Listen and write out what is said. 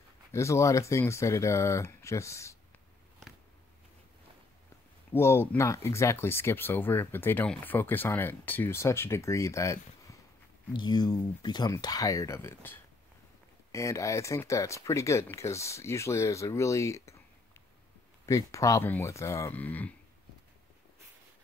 There's a lot of things that it just, well, not exactly skips over, but they don't focus on it to such a degree that you become tired of it. And I think that's pretty good, because usually there's a really big problem with